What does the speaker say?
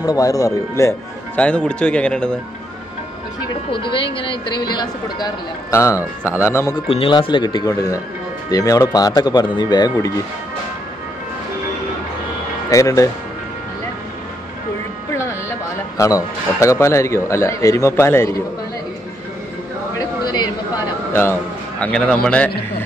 നമ്മുടെ വയറ് നിറയും അല്ലേ? ചായ ഒന്ന് കുടിച്ചു നോക്കി എങ്ങനെയുണ്ടെന്ന്. പക്ഷെ ഇവിടെ പൊതുവേ ഇങ്ങനെ ഇത്രയും വലിയ ഗ്ലാസ് കൊടുക്കാറില്ല. ആ, സാധാരണ നമുക്ക് കുഞ്ഞു ഗ്ലാസ്സിലേ കിട്ടിക്കൊണ്ടിരുന്നത്. ദൈവമേ, അവിടെ പാട്ടൊക്കെ പാടുന്നു, നീ വേഗം കുടിക്ക്. എങ്ങനെയുണ്ട്? നല്ല കൊഴുപ്പുള്ള നല്ല പാലാ. ആണോ? ഒട്ടകപ്പാലായിരിക്കോ? അല്ല, എരുമപ്പാലായിരിക്കും. ഇവിടെ കൂടുതൽ എരുമപ്പാലാ. ആ, അങ്ങനെ നമ്മുടെ